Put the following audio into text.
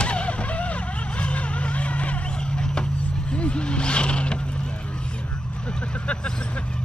All right, that battery's dead.